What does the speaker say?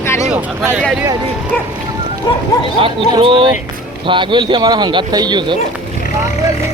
આ કૂતરો ફાગવેલથી અમારા હંગાત થઈ ગયો છે.